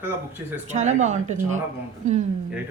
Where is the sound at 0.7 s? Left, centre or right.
Right.